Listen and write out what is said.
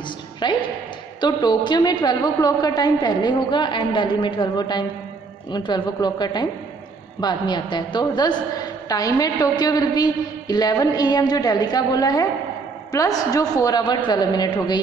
Right. तो Tokyo में 12 ओ clock का टाइम पहले होगा एंड दिल्ली में 12 ओ क्लॉक का टाइम बाद में आता है। तो thus time at Tokyo will be 11 AM जो दिल्ली का बोला है, प्लस जो 4 our 12 minute हो गई।